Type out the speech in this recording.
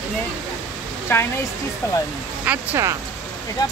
China stitch palazzo. আচ্ছা। এটা।